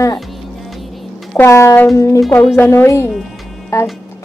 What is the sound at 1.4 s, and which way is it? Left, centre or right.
Speech, left.